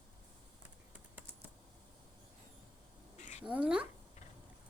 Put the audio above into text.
Ne oldu lan?